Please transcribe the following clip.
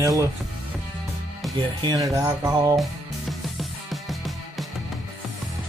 Vanilla. You get hinted alcohol.